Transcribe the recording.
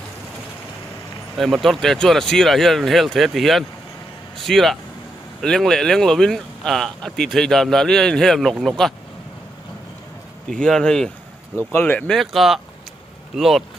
Hei motor te chuan a sirah hian an hel thei a ti hian sirah leng leh leng lovin a tih theih dan danin a inhel nawk nawk a ti hian hei lo kal leh mek a load.